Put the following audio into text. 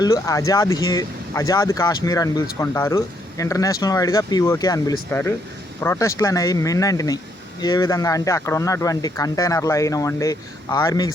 వాళ్ళు ఆజాద్ కాశ్మీర్ అని పిలుచుకుంటారు. ఇంటర్నేషనల్ వైడ్గా POK అని పిలుస్తారు. ప్రొటెస్ట్లు అనేవి మిన్నంటిని. ఏ విధంగా అంటే అక్కడ ఉన్నటువంటి కంటైనర్లు అయినవండి, ఆర్మీకి.